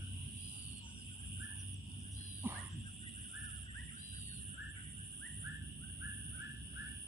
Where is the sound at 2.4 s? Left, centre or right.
Centre.